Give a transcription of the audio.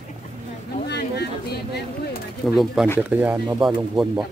ชมรมปั่นจักรยานมาบ้านลุงพลบอก